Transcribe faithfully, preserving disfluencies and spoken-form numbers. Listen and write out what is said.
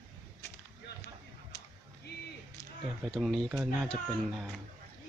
เดินไปตรงนี้ก็น่าจะเป็นอ่า